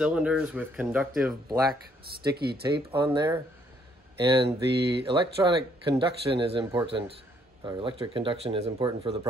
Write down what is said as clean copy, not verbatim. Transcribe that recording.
Cylinders with conductive black sticky tape on there. And the electronic conduction is important, or electric conduction is important for the